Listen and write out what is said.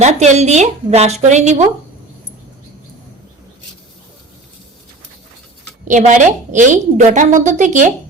তেল দিয়ে ব্রাশ করে নিব। এবারে এই ডোটার মধ্য থেকে